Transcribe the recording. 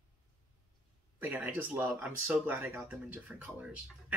Again, I just love, I'm so glad I got them in different colors.